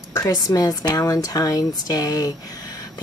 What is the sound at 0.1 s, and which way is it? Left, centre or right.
Speech, left.